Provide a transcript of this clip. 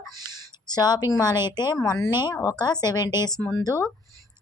Shopping mall అయితే మొన్నే ఒక 7 డేస్ ముందు.